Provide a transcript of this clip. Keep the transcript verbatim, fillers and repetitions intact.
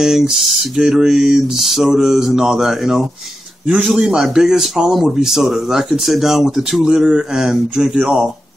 Gatorades, sodas, and all that, you know. Usually my biggest problem would be sodas. I could sit down with the two liter and drink it all.